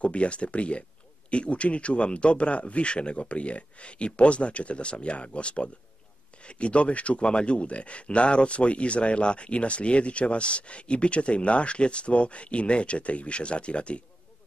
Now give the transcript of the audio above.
Bijaste prije, i učinit ću vam dobra više nego prije, i poznat ćete da sam ja Gospod. I dovešću k vama ljude, narod svoj Izraela, i naslijedit će vas, i bit ćete im nasljedstvo, i nećete ih više zatirati.